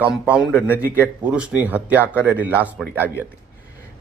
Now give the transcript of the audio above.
Compound નજીક એક પુરુષની હત્યા કરેલી લાશ મળી આવી હતી.